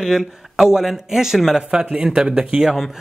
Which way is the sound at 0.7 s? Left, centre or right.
Centre.